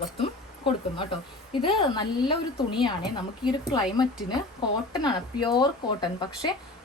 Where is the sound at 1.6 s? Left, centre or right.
Centre.